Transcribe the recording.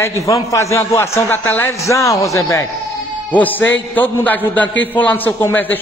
Vamos fazer uma doação da televisão, Rosenberg. Você e todo mundo ajudando. Quem for lá no seu comércio,